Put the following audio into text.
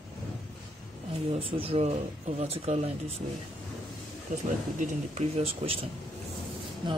And you also draw a vertical line this way, just like we did in the previous question. Now